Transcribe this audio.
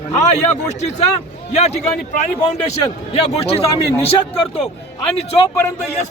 हा या गोष्टीचा या ठिकाणी प्राणी फाउंडेशन या गोष्टीचा आम्ही निषेध करतो आणि जोपर्यंत एस.